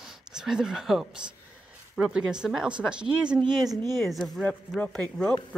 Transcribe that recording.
That's where the ropes rubbed against the metal. So that's years and years and years of roping.